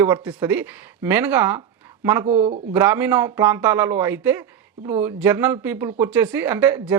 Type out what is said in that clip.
వర్తిస్తుంది. మెయిన్గా మనకు గ్రామీణ ప్రాంతాలలో అయితే ఇప్పుడు జనరల్ పీపుల్కి వచ్చేసి, అంటే.